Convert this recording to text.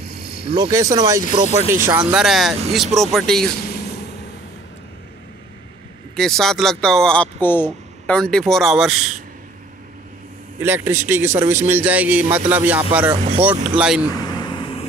Location wise property शानदार है। इस प्रॉपर्टी के साथ लगता हुआ आपको 24 आवर्स इलेक्ट्रिसिटी की सर्विस मिल जाएगी, मतलब यहाँ पर हॉट लाइन।